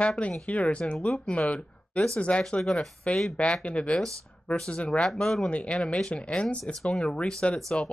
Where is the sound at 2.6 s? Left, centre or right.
Centre.